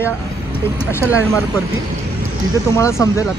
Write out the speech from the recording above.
एक अशा लँडमार्कवरती जिथे तुम्हाला समजेल.